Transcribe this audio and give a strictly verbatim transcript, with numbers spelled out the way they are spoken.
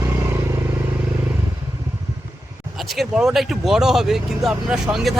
আজকের পর্বটা একটু বড় হবে, কিন্তু আপনারা সঙ্গে।